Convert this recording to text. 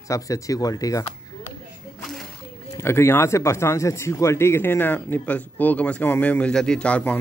सबसे अच्छी क्वालिटी का। अगर यहाँ से पाकिस्तान से अच्छी क्वालिटी के लिए ना निपल्स, वो कम से कम हमें मिल जाती है 400-500।